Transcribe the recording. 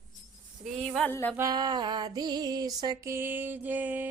શ્રી વલ્લભાધીશ કી જય.